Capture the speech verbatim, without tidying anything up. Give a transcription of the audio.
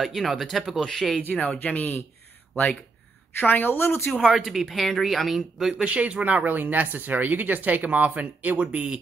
You know, the typical shades, you know, Jimmy, like, trying a little too hard to be pandery. I mean, the, the shades were not really necessary. You could just take them off and it would be